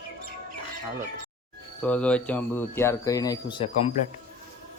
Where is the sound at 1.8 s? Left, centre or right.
Centre.